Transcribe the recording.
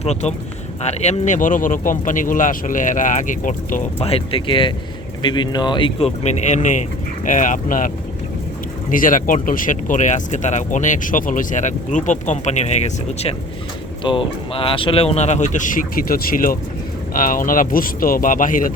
প্রথম। আর এমনি বড় বড় কোম্পানিগুলো আসলে এরা আগে করতো, বাইরে থেকে বিভিন্ন ইকুইপমেন্ট এনে আপনার নিজেরা কন্ট্রোল সেট করে আজকে তারা অনেক সফল হয়েছে, এরা group of company হয়ে গেছে, বুঝছেন তো। আসলে ওনারা হয়তো শিক্ষিত ছিল, ওনারা বুঝতো বা বাহিরে।